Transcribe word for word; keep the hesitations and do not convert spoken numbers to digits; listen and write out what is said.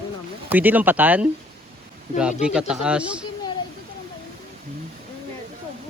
Pwede lumpatan? Grabe kataas. Hmm.